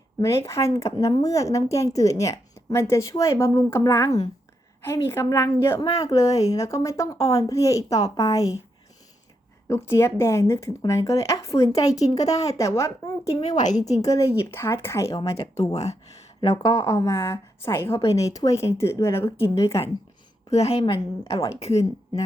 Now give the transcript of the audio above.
เมล็ดพันธุ์กับน้ำเมือกน้ำแกงจืดเนี่ยมันจะช่วยบำรุงกำลัง ให้มีกำลังเยอะมากเลย แล้วก็ไม่ต้องอ่อนเพลียอีกต่อไป ลูกเจี๊ยบแดงนึกถึงตรงนั้นก็เลยอ่ะฝืนใจกินก็ได้ แต่ว่ากินไม่ไหวจริงๆ ก็เลยหยิบทาร์ตไข่ออกมาจากตัว แล้วก็เอามาใส่เข้าไปในถ้วยแกงจืดด้วยแล้วก็กินด้วยกัน เพื่อให้มันอร่อยขึ้นนะ